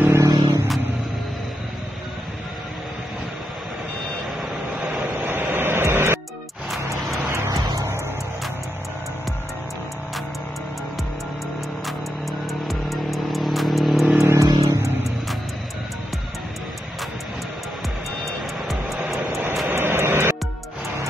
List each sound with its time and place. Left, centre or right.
0.1 s a sound: right
5.1 s vehicle: right
6.8 s music: right
12.6 s vehicle: centre
14.2 s vehicle: right
18.2 s music: centre
19.7 s vehicle: right